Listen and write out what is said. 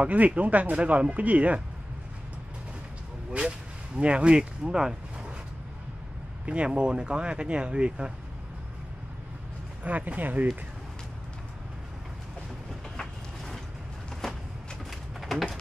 Cái huyệt đúng không ta? Người ta gọi là một cái gì đó? Nhà huyệt, đúng rồi. Cái nhà mồ này có hai cái nhà huyệt thôi. Hai cái nhà huyệt.